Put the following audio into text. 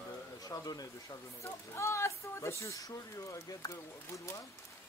Chardonnay, the Chardonnay. So, was very oh, so But you sure you get the good one?